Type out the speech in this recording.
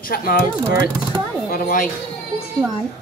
Track mode for it, by the way. That's right.